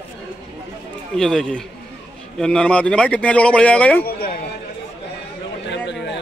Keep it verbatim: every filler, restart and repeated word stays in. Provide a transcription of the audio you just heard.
ये देखिए ये नरमादी भाई कितने जोड़ा पड़ जाएगा ये?